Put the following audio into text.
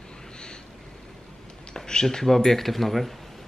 Przyszedł chyba obiektyw nowy.